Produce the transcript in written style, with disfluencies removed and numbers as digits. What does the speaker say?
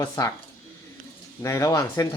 สรรค ในระหว่างเส้น